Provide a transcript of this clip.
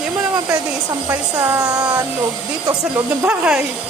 Hindi mo naman pwedeng isampay sa loob, dito sa loob ng bahay.